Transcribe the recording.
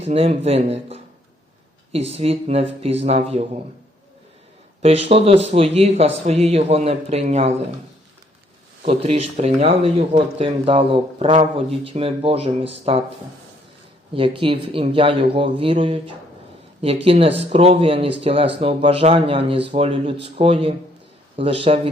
Ним виник, і світ не впізнав Його. Прийшло до своїх, а свої Його не прийняли. Котрі ж прийняли Його, тим дало право дітьми Божими стати, які в ім'я Його вірують, які не з крові, ані з тілесного бажання, ані з волі людської, лише від